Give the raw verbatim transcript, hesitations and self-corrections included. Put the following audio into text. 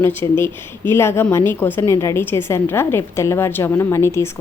వచ్చింది. ఇలాగా మనీ కోసం నేను రెడీ చేశాను రా, రేపు తెల్లవారుజామున మనీ తీసుకో.